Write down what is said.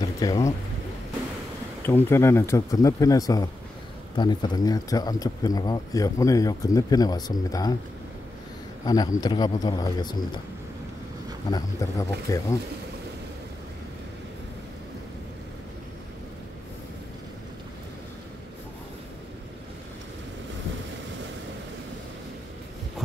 드릴게요. 조금 전에는 저 건너편에서 다녔거든요. 저 안쪽 편으로 이번에 요 건너편에 왔습니다. 안에 한번 들어가 보도록 하겠습니다. 안에 한번 들어가 볼게요.